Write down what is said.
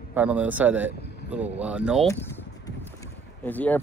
Right on the other side of that little knoll is the airport.